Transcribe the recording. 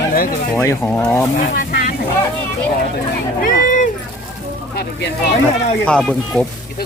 หอยหอม ครับ พาเบิ่งกบ